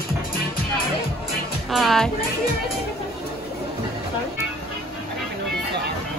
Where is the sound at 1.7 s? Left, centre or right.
Centre.